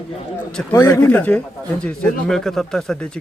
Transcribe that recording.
36 bye कितीचे त्यांची मिळकत आता सध्याची.